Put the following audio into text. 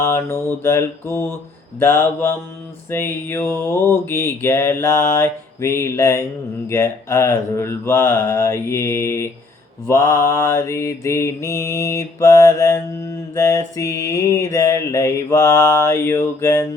நுதல் தவம் செய்யோகிகளாய் விளங்க அருள்வாயே. வாரிதி நீர் பரந்த சீரலை வாயுகந்த.